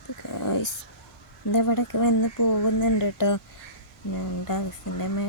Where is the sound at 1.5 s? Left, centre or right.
Left.